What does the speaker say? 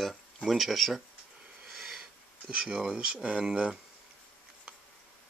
Winchester. The shell is, and.